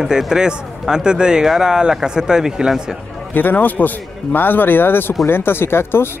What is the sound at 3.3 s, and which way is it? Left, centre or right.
A man's voice, left.